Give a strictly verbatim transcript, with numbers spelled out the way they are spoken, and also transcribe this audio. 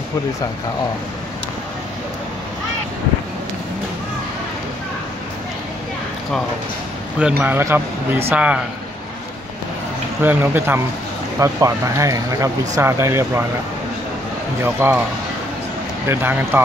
ผู้โดยสารขาออก ก็เพื่อนมาแล้วครับวีซ่า เพื่อนเขาไปทำพาสปอร์ตมาให้นะครับวีซ่าได้เรียบร้อยแล้ว เดี๋ยวก็ เดินทางกันต่อ